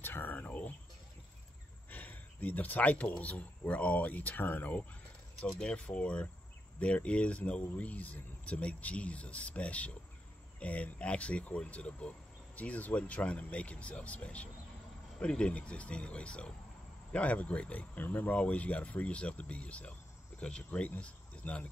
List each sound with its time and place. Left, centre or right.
0.0 s whispering: left
1.9 s speech: left
5.6 s speech: centre